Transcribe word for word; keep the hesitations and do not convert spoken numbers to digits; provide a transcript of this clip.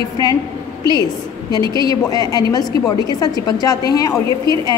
Different place, यानी कि ये एनिमल्स की बॉडी के साथ चिपक जाते हैं और ये फिर।